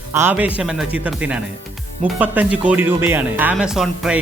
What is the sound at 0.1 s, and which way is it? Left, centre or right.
Speech, centre.